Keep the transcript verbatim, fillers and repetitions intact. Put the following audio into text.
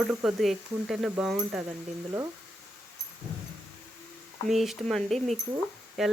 Powder కొద్దిగా ఎక్కువ ఉంటేనే బాగుంటుందండి ఇందులో. మీ ఇష్టం అండి, మీకు ఎలా.